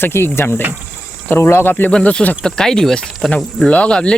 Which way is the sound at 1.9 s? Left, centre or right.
Centre.